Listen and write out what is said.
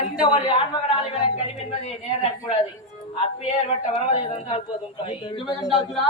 எந்த ஒரு ஆண்மகனாலும் எனக்கு அழிவு என்பதை நேரக்கூடாது. அப்பேற்பட்ட வரவதை தந்தால் போதும் தாய்.